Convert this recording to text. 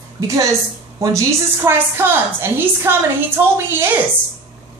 Because when Jesus Christ comes, and he's coming, and he told me he is.